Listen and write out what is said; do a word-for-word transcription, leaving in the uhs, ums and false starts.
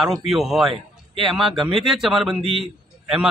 આરોપીઓ હોય કે એમાં ગમે તે ચમરબંધી એમાં.